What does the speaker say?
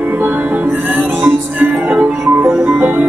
Battles have begun.